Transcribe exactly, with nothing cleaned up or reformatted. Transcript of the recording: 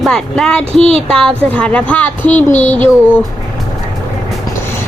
บัติหน้าที่ตามสถานภาพที่มีอยู่